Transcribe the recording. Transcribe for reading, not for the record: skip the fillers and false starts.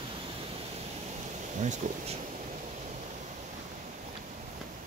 Nice gorge.